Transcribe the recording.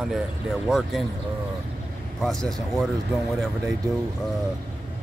They're working, processing orders, doing whatever they do.